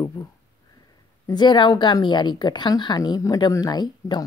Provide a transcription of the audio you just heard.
जेराव गामियारि गोथां हानि मोदोमनाय दं।